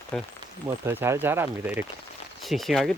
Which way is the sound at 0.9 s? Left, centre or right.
Centre.